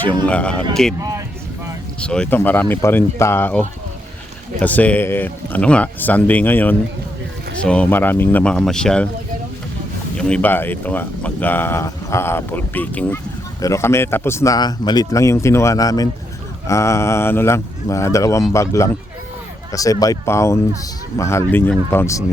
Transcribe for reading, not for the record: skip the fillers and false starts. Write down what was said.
Yung kid. So ito, marami pa rin tao. Kasi ano nga, Sunday ngayon. So maraming namamasyal. Yung iba, ito nga, mag apple picking. Pero kami tapos na, maliit lang yung kinuha namin. Ano lang, dalawang bag lang. Kasi by pounds, mahal din yung pounds.